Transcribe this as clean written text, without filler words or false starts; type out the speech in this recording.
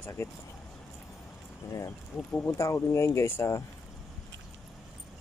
Sakit. Ayan. Pupunta ako dun ngayon guys sa.